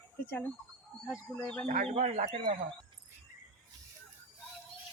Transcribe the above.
তো চলো ঘাসগুলো এবার নিয়ে চাষবাস লাখের ব্যাপার।